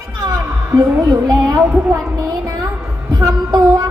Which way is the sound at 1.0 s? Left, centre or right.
Right.